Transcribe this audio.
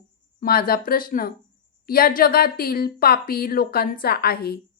माझा प्रश्न या जगातील पापी लोकांचा आहे.